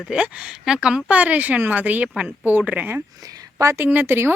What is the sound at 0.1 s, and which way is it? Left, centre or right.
Speech, centre.